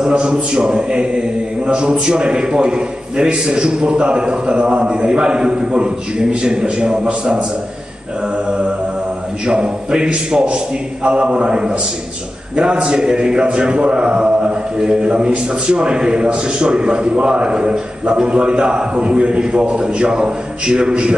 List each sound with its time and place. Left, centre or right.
0.1 s a man's voice: right
8.5 s music: right
9.5 s a man's voice: right